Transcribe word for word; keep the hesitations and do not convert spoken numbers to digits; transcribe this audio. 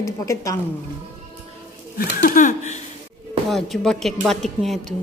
Dipakai tangan. Wah, coba kek batiknya itu.